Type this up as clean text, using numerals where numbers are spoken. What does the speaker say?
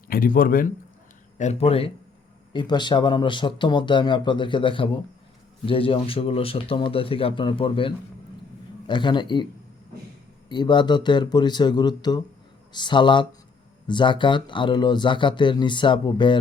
এটি পড়বেন। এরপরে এই পাশে আবার আমরা সপ্তম অধ্যায় আমি আপনাদেরকে দেখাবো, যে যে অংশগুলো সপ্তম অধ্যায় থেকে আপনারা পড়বেন। এখানে ইবাদতের পরিচয়, গুরুত্ব, সালাত, জাকাত আর হলো জাকাতের নিসাব ও ব্যয়ের।